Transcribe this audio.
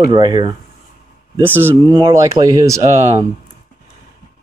Right here. This is more likely his.